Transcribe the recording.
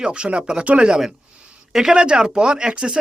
অপশনে আপনারা চলে যাবেন। এখানে যাওয়ার পর অ্যাক্সেসের